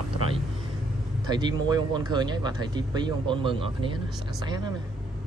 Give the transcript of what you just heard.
ត្រីត្រីទី1បងប្អូនឃើញហើយបាទត្រីទី2បងប្អូនមើលអស់គ្នាណាស្អាតស្អាតណា។